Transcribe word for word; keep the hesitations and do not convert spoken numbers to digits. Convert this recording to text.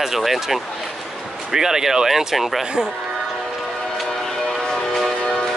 Has a lantern. We gotta get a lantern, bro.